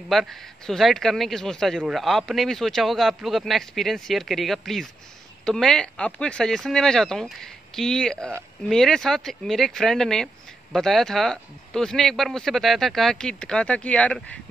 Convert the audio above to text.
बार suicide करने की सोचता ज़रूर है। आपने भी सोचा होगा, आप लोग अपना एक्सपीरियंस शेयर करिएगा प्लीज़। तो मैं आपको एक सजेशन देना चाहता हूँ कि मेरे साथ मेरे एक फ्रेंड ने बताया था, तो उसने एक बार मुझसे बताया था, कहा था कि यार।